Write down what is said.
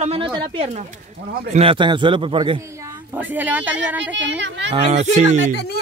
Lo menos de la pierna. No, ya está en el suelo, pues ¿para qué? Por si se levanta ligero antes que mí. Ah, sí.